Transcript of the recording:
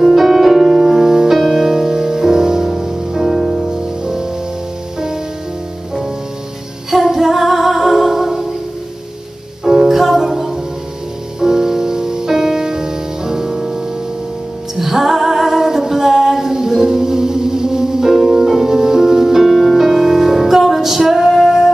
Head down, cover up to hide the black and blue. Go to church.